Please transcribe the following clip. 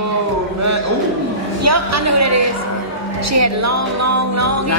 Oh, man. Ooh. Yup, I know who that is. She had long, long, long.